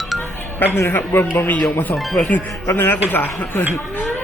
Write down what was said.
แป๊บนึงนะครับบะหมี่หยกมาส่งแป๊บนึงนะคุณสา